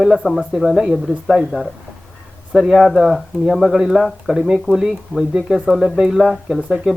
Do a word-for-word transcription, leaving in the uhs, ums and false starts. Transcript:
ಎಲ್ಲ ಸಮಸ್ಯೆಗಳನ್ನು ಎದುರಿಸ್ತಾ ಇದ್ದಾರೆ. ಸರಿಯಾದ ನಿಯಮಗಳಿಲ್ಲ, ಕಡಿಮೆ ಕೂಲಿ, ವೈದ್ಯಕೀಯ ಸೌಲಭ್ಯ ಇಲ್ಲ, ಕೆಲಸಕ್ಕೆ.